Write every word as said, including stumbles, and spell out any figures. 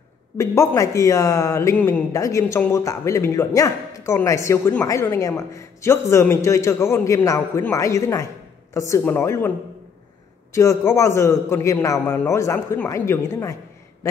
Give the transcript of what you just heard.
Big Box này thì uh, link mình đã ghim trong mô tả với lại bình luận nhá. Cái con này siêu khuyến mãi luôn anh em ạ. Trước giờ mình chơi chưa có con game nào khuyến mãi như thế này. Thật sự mà nói luôn. Chưa có bao giờ con game nào mà nó dám khuyến mãi nhiều như thế này.